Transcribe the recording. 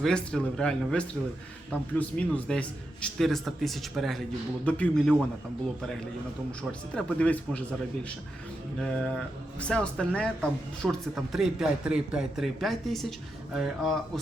Вистрілив, реально вистрілив. Там плюс-мінус десь 400 тисяч переглядів було, до півмільйона там було переглядів на тому шорті. Треба подивитись, може, зараз більше. Все остальне, там шорти там 3, 5, 3, 5, 3, 5 тисяч. А